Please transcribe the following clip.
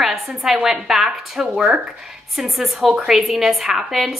Since I went back to work, since this whole craziness happened.